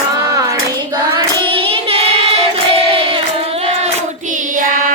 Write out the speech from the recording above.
ગણી ગણીને દેવ ઉઠિયા.